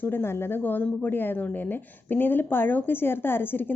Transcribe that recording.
നല്ലത്, ഗോതമ്പ് പൊടി ആയതുകൊണ്ട് തന്നെ. പിന്നെ ഇതിൽ പഴമൊക്കെ ചേർത്ത് അരച്ചിരിക്കുന്ന.